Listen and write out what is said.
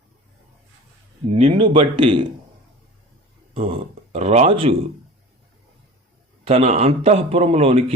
నిన్ను బట్టి రాజు తన అంతఃపురంలోనికి.